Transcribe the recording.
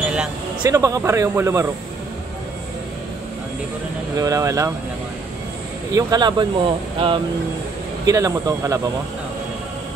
Na lang. Sino ba kapareho mo lumaro? Ah, hindi ko rin alam. Hindi mo lang alam. Wala ko alam. Yung kalaban mo, kilala mo to kalaban mo? Oo.